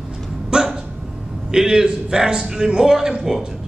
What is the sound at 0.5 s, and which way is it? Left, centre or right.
Dog, centre.